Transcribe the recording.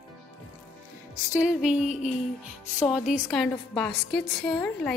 Still, we saw these kind of baskets here.